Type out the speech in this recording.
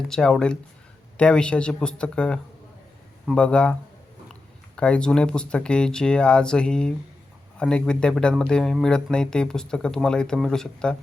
आवडेल त्या विषयाचे पुस्तकं बघा. काही जुने पुस्तके जे आजही अनेक विद्यापीठांमध्ये मिळत नाही, ते पुस्तकं तुम्हाला इथं मिळू शकतात.